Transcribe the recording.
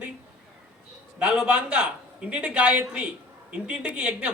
దానిలో భాగంగా ఇంటింటి గాయత్రి, ఇంటింటికి యజ్ఞం.